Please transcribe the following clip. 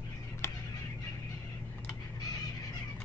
(no speech)